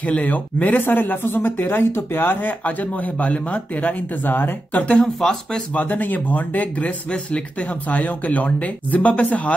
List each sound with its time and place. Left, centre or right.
0.0 s speech: left
2.6 s speech: left
5.0 s speech: centre
5.8 s speech: left